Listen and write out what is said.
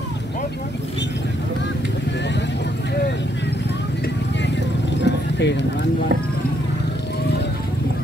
Thì ăn.